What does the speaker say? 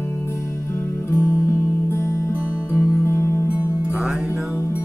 I know.